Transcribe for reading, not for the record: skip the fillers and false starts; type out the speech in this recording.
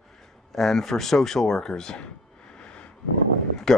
and for social workers. Go.